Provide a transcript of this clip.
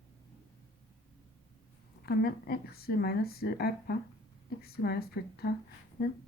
그러면 x 마이너스 알파, x 마이너스 베타는